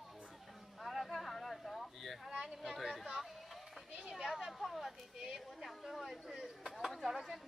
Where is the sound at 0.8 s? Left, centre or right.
Centre.